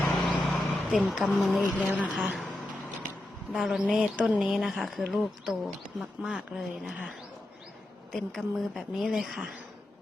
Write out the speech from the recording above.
เต็มกำมืออีกแล้วนะคะ บารอนเน่ต้นนี้นะคะ คือลูกโตมากๆเลยนะคะ เต็มกำมือแบบนี้เลยค่ะ